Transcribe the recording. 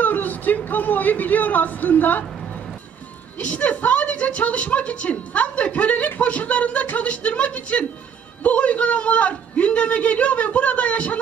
Biliyoruz, tüm kamuoyu biliyor aslında. İşte sadece çalışmak için hem de kölelik koşullarında çalıştırmak için bu uygulamalar gündeme geliyor ve burada yaşanan